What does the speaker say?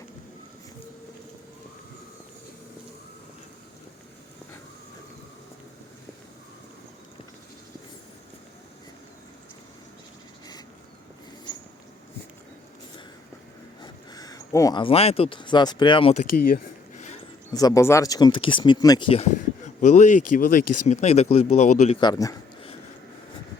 О, а знаєте, тут зараз прямо такий є, за базарчиком такий смітник є. Великий, великий смітник, де колись була водолікарня.